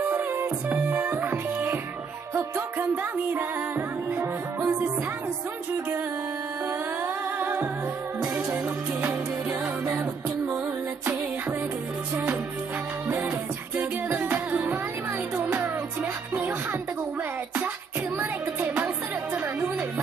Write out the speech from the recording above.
혹독한 밤이라 온 세상은 숨죽여. 날 잘못 길들여 나밖에 몰랐지. 왜 그리 잘했니 내게 자격이. 넌 자꾸 멀리 멀리 도망치며 미워한다고 외쳐. 그 말의 끝에 망설였잖아 눈을.